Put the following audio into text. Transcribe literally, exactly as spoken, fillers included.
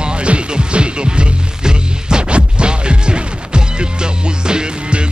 I to the to the nut nut I bucket that was in.